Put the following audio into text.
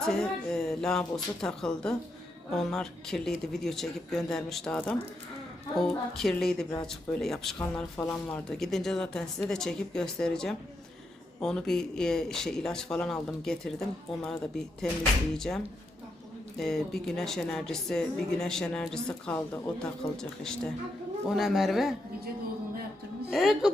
Lavabosu takıldı. Onlar kirliydi. Video çekip göndermişti adam. O kirliydi birazcık, böyle yapışkanları falan vardı. Gidince zaten size de çekip göstereceğim. Onu bir şey ilaç falan aldım getirdim. Onları da bir temizleyeceğim. Bir güneş enerjisi kaldı. O takılacak işte. O ne Merve? Gece doğduğunda yaptırmış.